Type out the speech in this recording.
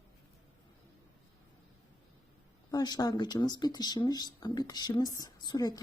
Başlangıcımız, bitişimiz sürekli.